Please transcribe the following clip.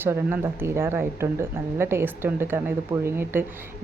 ഒരെണ്ണം എന്താ തീരാറായിട്ടുണ്ട്. നല്ല ടേസ്റ്റുണ്ട്. കാരണം ഇത് പുഴുങ്ങിയിട്ട്.